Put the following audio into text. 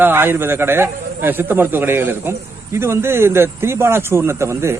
ஆயுர்வேத கடை, சித்த மருத்துவ கடைகள் இருக்கும். இது வந்து இந்த திரிபாலா சூர்ணத்தை வந்து